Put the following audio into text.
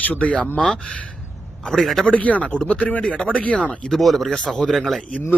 പരിശുദ്ധ അമ്മ അവിടെ ഇടപെടുകയാണ്, കുടുംബത്തിന് വേണ്ടി ഇടപെടുകയാണ്. ഇതുപോലെ പ്രിയ സഹോദരങ്ങളെ, ഇന്ന്